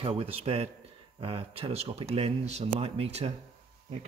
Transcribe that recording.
With a spare telescopic lens and light meter.